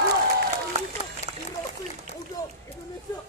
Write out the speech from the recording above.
Indonesia.